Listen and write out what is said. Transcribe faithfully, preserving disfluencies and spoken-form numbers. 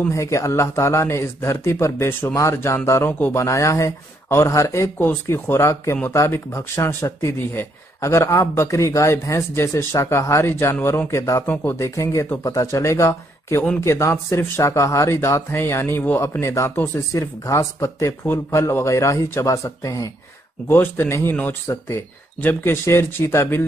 है कि अल्लाह ताला ने इस धरती पर बेशुमार जानदारों को बनाया है और हर एक को उसकी खुराक के मुताबिक भक्षण शक्ति दी है। अगर आप बकरी, गाय, भैंस जैसे शाकाहारी जानवरों के दांतों को देखेंगे तो पता चलेगा कि उनके दांत सिर्फ शाकाहारी दांत हैं, यानी वो अपने दांतों से सिर्फ घास, पत्ते, फूल, फल वगैरह ही चबा सकते हैं, गोश्त नहीं नोच सकते। जबकि शेर, चीता, बिल्ली।